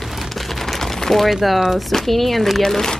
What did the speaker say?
For the zucchini and the yellow